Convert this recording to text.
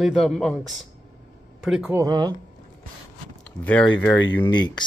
The monks. Pretty cool, huh? Very, very unique.